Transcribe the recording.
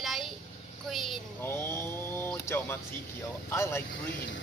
Like green. ໂອ້ ເຈົ້າມັກສີຂຽວ I like green.